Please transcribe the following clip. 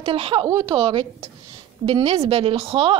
الحاء وطارت. بالنسبة للخاء.